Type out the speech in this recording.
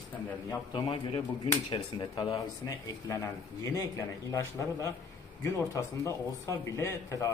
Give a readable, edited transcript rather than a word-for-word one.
İşlemlerini yaptığıma göre bu gün içerisinde tedavisine eklenen, yeni eklenen ilaçları da gün ortasında olsa bile tedavi.